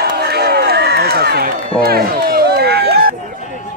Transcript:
Oh.